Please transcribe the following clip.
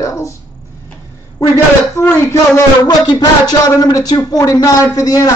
Devils. We've got a three-color rookie patch auto number to 249 for the Anaheim.